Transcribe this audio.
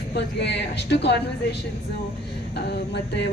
ಬಗ್ಗೆ ಅಷ್ಟು ಕಾನ್ವರ್ಸೇಷನ್ಸು ಮತ್ತು.